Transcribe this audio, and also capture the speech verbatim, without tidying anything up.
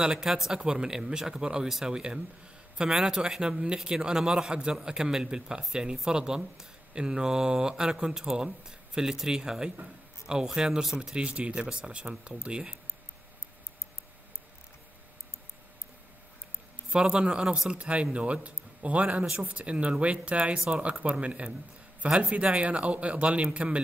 ل cats أكبر من m، مش أكبر أو يساوي m، فمعناته إحنا بنحكي انه أنا ما راح أقدر أكمل بال path. يعني فرضا انه أنا كنت هون في ال tree هاي، أو خلينا نرسم tree جديدة بس علشان التوضيح. فرضا انه أنا وصلت هاي ال node، وهون أنا شفت انه ال weight تاعي صار أكبر من m، فهل في داعي أنا اضلني مكمل؟